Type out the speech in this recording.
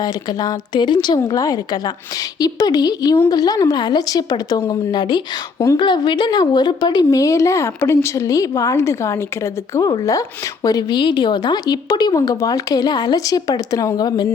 இருக்கலாம், தெரிஞ்சவங்களா இருக்கலாம். இப்படி இவங்கெல்லாம் நம்மளை அலட்சியப்படுத்தவங்க முன்னாடி உங்களை விட நான் ஒரு படி மேலே அப்படின்னு சொல்லி வாழ்ந்து காணிக்கிறதுக்கு உள்ள ஒரு வீடியோ தான். இப்படி உங்கள் வாழ்க்கையில் அலட்சியப்படுத்தினவங்க.